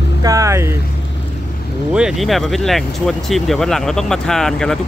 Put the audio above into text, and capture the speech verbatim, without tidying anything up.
ไก่ โอ้ยอันนี้แบบเป็นแหล่งชวนชิมเดี๋ยววันหลังเราต้องมาทานกันแล้วทุก